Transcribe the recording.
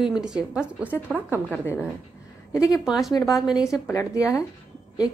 मिर्च, बस उसे थोड़ा कम कर देना है। ये देखिए 5 मिनट बाद मैंने इसे पलट दिया है। एक